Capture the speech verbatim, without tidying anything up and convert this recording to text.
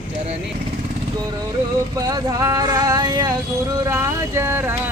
ಚರಣಿ ಗುರುರೂಪಧಾರಾಯ ಗುರುರಾಜರ.